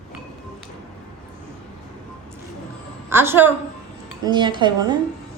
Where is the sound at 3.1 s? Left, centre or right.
Centre.